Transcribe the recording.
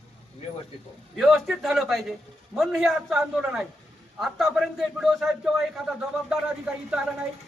व्यवस्थित झालं पाहिजे, म्हणून हे आजचं आंदोलन आहे. आतापर्यंत बीडीओ साहेब किंवा एखादा जबाबदार अधिकारी इथं आला नाही.